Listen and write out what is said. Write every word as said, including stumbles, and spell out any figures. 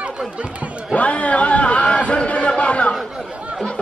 Waaye waaye ah seen gaynde baax na.